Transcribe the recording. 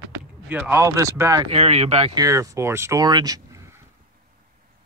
Get all this back area back here for storage.